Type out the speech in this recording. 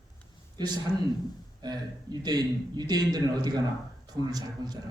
그래서 한 유대인들은 어디 가나 돈을 잘 벌잖아.